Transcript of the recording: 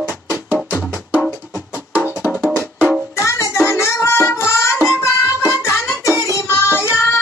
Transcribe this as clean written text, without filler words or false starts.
धन धन हो भोले बाबा धन तेरी माया।